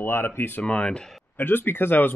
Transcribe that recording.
A lot of peace of mind. And just because I was